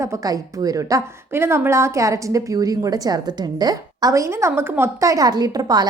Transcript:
അപ്പോൾ കയ്പ്പ് വരും കേട്ടോ. പിന്നെ നമ്മൾ ആ ക്യാരറ്റിന്റെ പ്യൂരിയും കൂടെ ചേർത്തിട്ടുണ്ട്. അപ്പോൾ ഇനി നമുക്ക് മൊത്തമായിട്ട് 1/2 ലിറ്റർ പാൽ.